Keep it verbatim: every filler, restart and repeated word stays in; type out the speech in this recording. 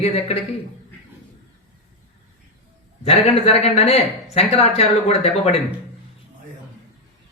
ఎక్కడికి? జరగండి జరగండి అనే శంకరాచార్యులు కూడా దెబ్బపడింది.